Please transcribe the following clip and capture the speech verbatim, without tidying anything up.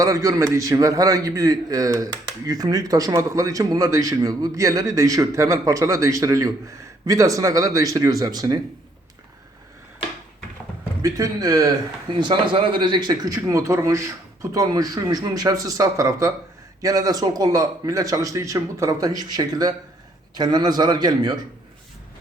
Zarar görmediği için ve herhangi bir e, yükümlülük taşımadıkları için bunlar değişilmiyor. Bu diğerleri değişiyor. Temel parçalar değiştiriliyor. Vidasına kadar değiştiriyoruz hepsini. Bütün e, insana zarar verecekse küçük motormuş, putonmuş, şuymuş, buymuş hepsi sağ tarafta. Gene de sol kolla millet çalıştığı için bu tarafta hiçbir şekilde kendilerine zarar gelmiyor.